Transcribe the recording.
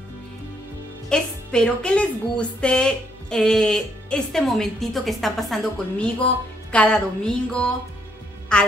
Espero que les guste este momentito que están pasando conmigo cada domingo. A